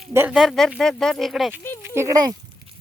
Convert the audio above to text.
धर धर धर धर धर, इकडे इकडे.